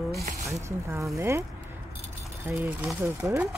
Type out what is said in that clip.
앉힌 다음에 다육이 흙을.